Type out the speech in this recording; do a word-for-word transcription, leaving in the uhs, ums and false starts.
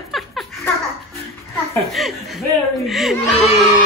Very good.